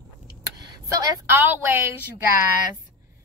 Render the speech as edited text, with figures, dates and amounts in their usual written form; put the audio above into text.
So as always, you guys,